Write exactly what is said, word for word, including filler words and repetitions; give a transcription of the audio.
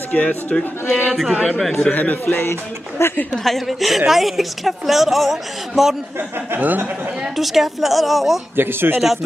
Skal jeg et stykke? Ja, Det kunne godt være en Vil du have med flag? Nej, jeg vil. Nej, ikke skal have fladet over. Morten, Hvad? Du skal have fladet over. Jeg kan seriøst Eller ikke.